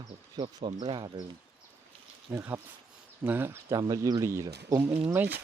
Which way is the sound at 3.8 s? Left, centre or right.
Right.